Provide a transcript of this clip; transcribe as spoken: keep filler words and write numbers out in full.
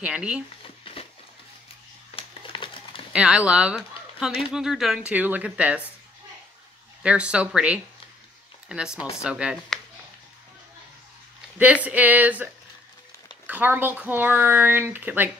Candy. And I love how these ones are done too. Look at this. They're so pretty. And this smells so good. This is caramel corn, like